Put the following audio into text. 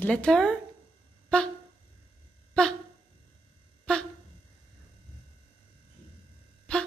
Letter P, P, P, P.